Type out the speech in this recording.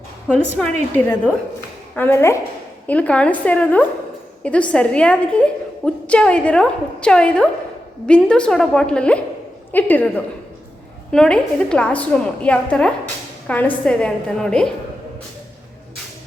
ಹೊಲಸು ಮಾಡಿ ಇಟ್ಟಿರೋದು. ಆಮೇಲೆ ಇಲ್ಲಿ ಕಾಣಿಸ್ತಾ ಇರೋದು, ಇದು ಸರಿಯಾಗಿ ಹುಚ್ಚ ಒಯ್ದು ಬಿಂದು ಸೋಡಾ ಬಾಟ್ಲಲ್ಲಿ ಇಟ್ಟಿರೋದು ನೋಡಿ. ಇದು ಕ್ಲಾಸ್ ರೂಮು ಯಾವ ಥರ ಕಾಣಿಸ್ತಾ ಇದೆ ಅಂತ ನೋಡಿ.